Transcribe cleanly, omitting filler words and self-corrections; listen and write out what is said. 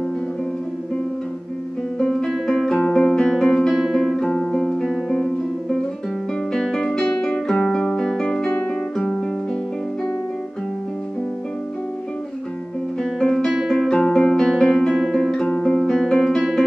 (no speech)